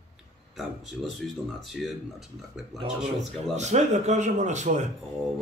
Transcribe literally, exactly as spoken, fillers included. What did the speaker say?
Ta vozila su iz donacije, znači, dakle, plaća Dobro. švedska vlada. Sve da kažemo na svoje.